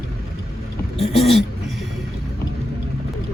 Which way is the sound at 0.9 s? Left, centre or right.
Left.